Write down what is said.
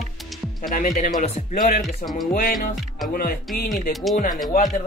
Acá también tenemos los Explorer, que son muy buenos. Algunos de Spinning, de Kunan, de Water.